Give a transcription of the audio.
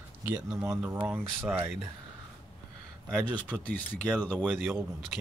Getting them on the wrong side. I just put these together the way the old ones came.